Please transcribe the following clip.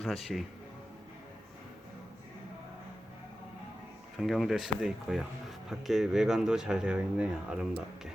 시 변경될 수도 있고요. 밖에 외관도 잘 되어 있네요. 아름답게.